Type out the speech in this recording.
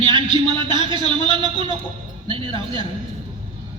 आणखी मला 10 कशाला, मला नको नको, नाही नाही, राहू द्या राहू द्या.